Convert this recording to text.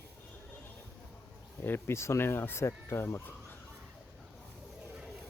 এর পিছনে আছে একটা।